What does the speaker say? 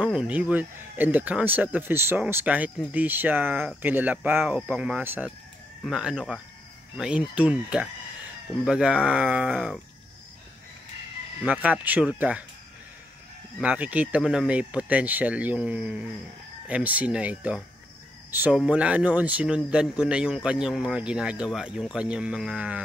He was, and the concept of his songs, kahit hindi siya kilala pa o pangmasa, maano ka, ma-in tune ka. Kumbaga, ma-capture ka. Makikita mo na may potential yung MC na ito. So mula noon, sinundan ko na yung kanyang mga ginagawa, yung kanyang mga